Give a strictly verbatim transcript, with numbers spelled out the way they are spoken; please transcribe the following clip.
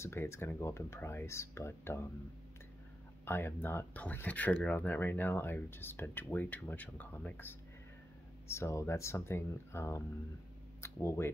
It's gonna go up in price, but um, I am not pulling the trigger on that right now. I've just spent way too much on comics. So that's something um, we'll wait.